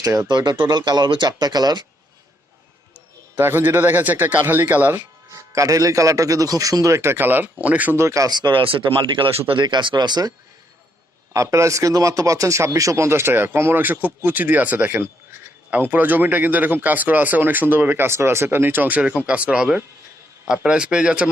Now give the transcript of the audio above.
টাকা। তো এটা টোটাল কালার হবে চারটা কালার। তো এখন যেটা দেখাচ্ছে একটা কাঠালি কালার। কাঠালি কালারটা কিন্তু খুব সুন্দর একটা কালার, অনেক সুন্দর কাজ করা আছে। এটা মাল্টি কালার সুতা দিয়ে কাজ করা আছে। আর প্রাইস কিন্তু মাত্র পাচ্ছেন 2650 টাকা। কোমর অংশ খুব কুচি দিয়ে আছে দেখেন, এবং পুরো জমিটা কিন্তু এরকম কাজ করা আছে, অনেক সুন্দরভাবে কাজ করা আছে। এটা নিচে অংশে এরকম কাজ করা হবে। আর প্রাইস পেয়ে যাচ্ছে।